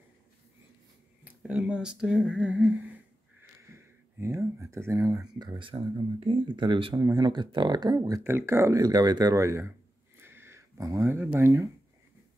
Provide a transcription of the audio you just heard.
El master. Ya, este tenía la cabeza de la cama aquí. El televisor me imagino que estaba acá, porque está el cable y el gavetero allá. Vamos a ver el baño.